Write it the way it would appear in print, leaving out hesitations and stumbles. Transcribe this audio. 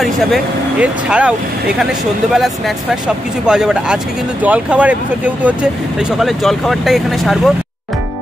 হিসাবে। এছাড়াও এখানে সন্ধ্যেবেলা স্ন্যাক্স ফ্যাক্স সব কিছু পাওয়া যাবে। বাট আজকে কিন্তু জলখাবার এপিসোড যেহেতু হচ্ছে, তাই সকালে জলখাবারটাই এখানে সারবো।